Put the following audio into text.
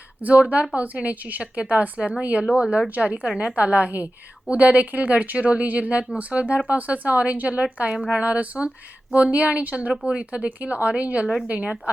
जोरदार पाऊस येण्याची शक्यता असल्यानं येलो अलर्ट जारी करण्यात आला आहे. उद्या देखील गडचिरोली जिल्ह्यात मुसळधार पावसाचा ऑरेंज अलर्ट कायम राहणार असून गोंदिया आणि चंद्रपूर इथं देखील ऑरेंज अलर्ट देण्यात.